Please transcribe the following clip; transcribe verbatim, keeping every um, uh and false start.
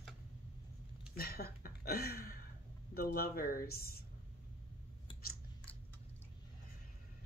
The Lovers.